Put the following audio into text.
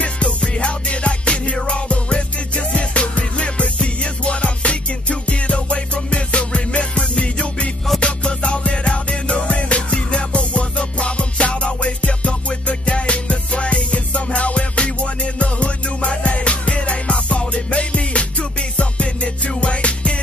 Mystery, how did I get here? All the rest is just history. Liberty is what I'm seeking to get away from misery. Mess with me, you'll be fucked up, 'cause I'll let out inner energy. Never was a problem child, always kept up with the game, the slang, and somehow everyone in the hood knew my name. It ain't my fault, it made me to be something that you ain't.